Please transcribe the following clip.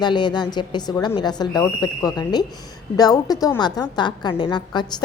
లేదా అని చెప్పేసి కూడా మీరు అసలు డౌట్ పెట్టుకోకండి. డౌట్తో మాత్రం తాకండి. నాకు ఖచ్చితంగా.